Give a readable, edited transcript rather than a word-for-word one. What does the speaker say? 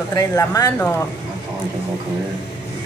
Trae en la mano.